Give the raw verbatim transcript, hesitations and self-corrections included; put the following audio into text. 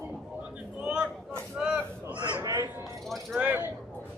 One, Trip.